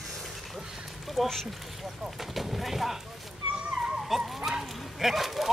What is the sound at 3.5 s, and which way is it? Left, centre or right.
Dog, centre.